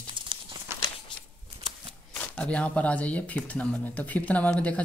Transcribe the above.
अब यहाँ पर आ जाइए फिफ्थ नंबर में। तो फिफ्थ नंबर में देखा।